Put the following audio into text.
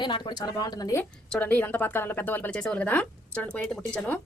నాటుకోడి చాలా బాగుంటుందండి. చూడండి, ఇదంతా పాతకాలంలో పెద్దవాళ్ళు భలే చేసేవాళ్ళు కదా. చూడండి, పొయ్యి అయితే ముట్టించాను.